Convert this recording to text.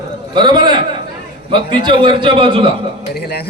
बरोबर आहे. मग तिच्या वरच्या बाजूला.